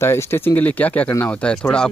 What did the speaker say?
है। स्ट्रेचिंग के लिए क्या क्या करना होता है थोड़ा आप।